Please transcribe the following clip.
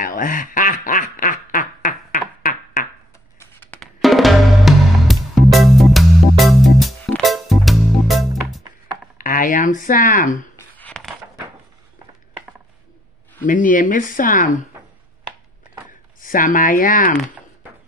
I am Sam. My name is Sam. Sam I am.